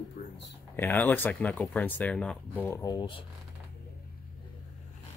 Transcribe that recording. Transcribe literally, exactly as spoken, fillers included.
Prints. Yeah, that looks like knuckle prints there, not bullet holes.